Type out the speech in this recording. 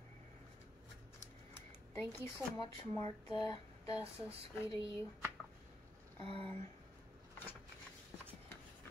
Thank you so much, Martha. That's so sweet of you.